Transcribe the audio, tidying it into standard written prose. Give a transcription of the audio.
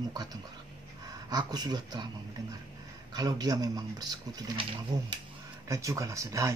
Muka Tengkorak. Aku sudah lama mendengar kalau dia memang bersekutu dengan Mabomo dan juga Lasedaya.